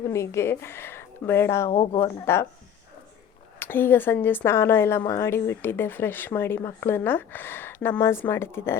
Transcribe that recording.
ಅವನಿಗೆ, ಬೇಡ ಹೋಗು ಅಂತ. ಈಗ ಸಂಜೆ ಸ್ನಾನ ಎಲ್ಲ ಮಾಡಿ ಬಿಟ್ಟಿದ್ದೆ, ಫ್ರೆಶ್ ಮಾಡಿ ಮಕ್ಕಳನ್ನ ನಮಾಜ್ ಮಾಡ್ತಿದ್ದಾರೆ.